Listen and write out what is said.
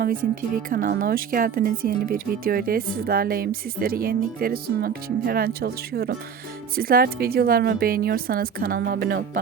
Magazin TV kanalına hoş geldiniz. Yeni bir video ile sizlerleyim. Sizlere yenilikleri sunmak için her an çalışıyorum. Sizler de videolarımı beğeniyorsanız kanalıma abone olup bana